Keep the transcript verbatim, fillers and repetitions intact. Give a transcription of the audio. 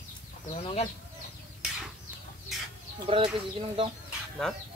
Ano gal? Brother, si Ginong daw. Na?